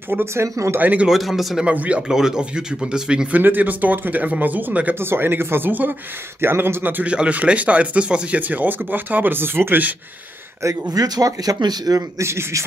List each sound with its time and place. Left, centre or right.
0.1 s speech: right
0.7 s speech: right
1.0 s a man's voice: centre
1.7 s speech: right
3.3 s speech: right
4.9 s speech: right
7.1 s speech: right
8.4 s speech: right
10.9 s speech: right
12.2 s speech: right